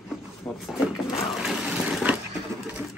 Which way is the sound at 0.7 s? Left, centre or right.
Centre.